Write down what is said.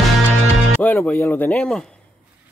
Bueno, pues ya lo tenemos.